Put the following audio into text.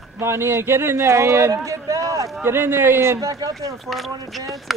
Come on, Ian. Get in there, Ian. Don't let him get back. Get in there, Ian. Back up there before everyone advances.